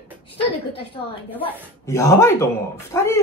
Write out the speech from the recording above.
一人で食った人はやばい。やばいと思う。二人。